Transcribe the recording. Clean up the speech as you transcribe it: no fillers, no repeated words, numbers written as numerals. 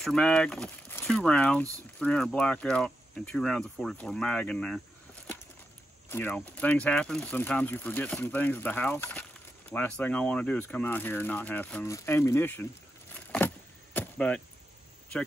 Mag with 2 rounds, 300 blackout, and 2 rounds of 44 mag in there. You know, things happen. Sometimes you forget some things at the house. Last thing I want to do is come out here and not have some ammunition. But check